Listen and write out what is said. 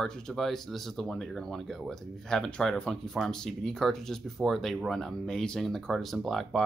Cartridge device, this is the one that you're going to want to go with. If you haven't tried our Funky Farm CBD cartridges before, they run amazing in the Cartisan Black Box.